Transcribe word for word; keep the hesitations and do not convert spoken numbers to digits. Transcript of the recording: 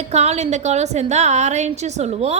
கால் இந்த காலும் சேர்ந்தா அரை இன்ச்சு சொல்லுவோம்.